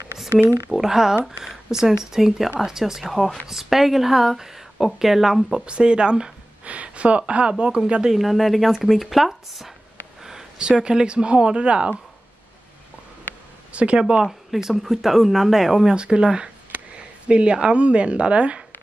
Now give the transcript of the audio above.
Sminkbord här. Och sen så tänkte jag att jag ska ha spegel här och lampor på sidan. För här bakom gardinen är det ganska mycket plats. Så jag kan liksom ha det där. Så kan jag bara liksom putta undan det om jag skulle vilja använda det.